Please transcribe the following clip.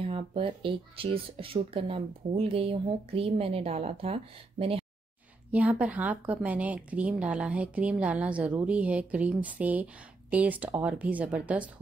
यहाँ पर एक चीज़ शूट करना भूल गई हूँ, क्रीम मैंने डाला था। मैंने यहाँ पर हाफ कप मैंने क्रीम डाला है। क्रीम डालना ज़रूरी है, क्रीम से टेस्ट और भी ज़बरदस्त।